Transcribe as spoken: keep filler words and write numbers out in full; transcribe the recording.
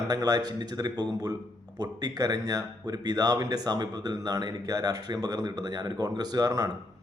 ഖണ്ഡങ്ങളായി ചിന്നിച്ചിതറിപ്പോകുമ്പോൾ പൊട്ടിക്കരഞ്ഞ ഒരു പിതാവിന്റെ സാമീപ്യത്തിൽ നിന്നാണ് എനിക്ക് ആ രാഷ്ട്രീയം പകർന്നു കിട്ടുന്നത്. ഞാനൊരു കോൺഗ്രസ്സുകാരനാണ്.